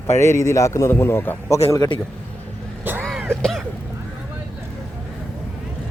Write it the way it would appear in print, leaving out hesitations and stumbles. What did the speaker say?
പഴയ രീതിയിലാക്കുന്നതെന്ന് നോക്കാം. ഓക്കെ, നിങ്ങൾ കെട്ടിക്കോ.